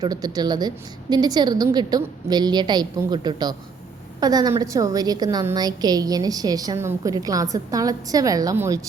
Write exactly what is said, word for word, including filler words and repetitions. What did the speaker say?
കൊടുത്തിട്ടുള്ളത്. ഇതിന്റെ ചെറുതും കിട്ടും, വലിയ ടൈപ്പും കിട്ടും കേട്ടോ. അപ്പോൾ അതാ നമ്മുടെ ചൊവ്വരിയൊക്കെ നന്നായി കഴുകിയതിന് ശേഷം നമുക്കൊരു ഗ്ലാസ് തിളച്ച വെള്ളം ഒഴിച്ച്.